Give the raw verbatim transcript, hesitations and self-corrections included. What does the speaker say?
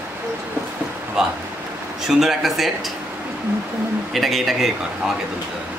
বাহ, সুন্দর একটা সেট। এটাকে এটাকে কর, আমাকে তুলতে হবে।